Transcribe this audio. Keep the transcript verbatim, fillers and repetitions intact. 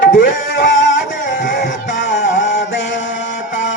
Deva Datta Datta.